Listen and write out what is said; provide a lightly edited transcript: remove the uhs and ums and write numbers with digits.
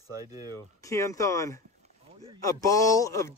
I do. Canthon, a ball of